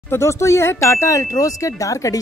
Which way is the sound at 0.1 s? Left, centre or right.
Left.